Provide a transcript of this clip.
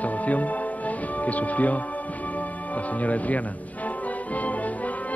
Restauración que sufrió la señora de Triana.